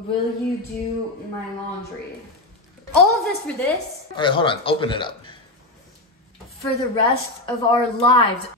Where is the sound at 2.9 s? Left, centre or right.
Centre.